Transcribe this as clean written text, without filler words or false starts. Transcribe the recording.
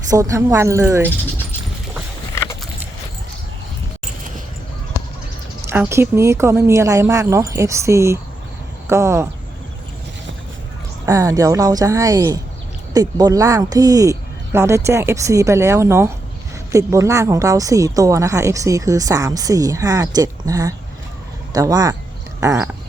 โซนทั้งวันเลย เอาคลิปนี้ก็ไม่มีอะไรมากเนาะ FC ก็ เดี๋ยวเราจะให้ ติดบนล่างที่เราได้แจ้ง FC ไปแล้วเนาะ ติดบนล่างของเรา 4 ตัวนะคะ FC คือ 3 4 5 7 นะคะ แต่ว่า